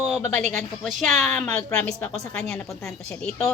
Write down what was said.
Babalikan ko po siya. Mag-promise pa ako sa kanya na puntahan ko siya dito.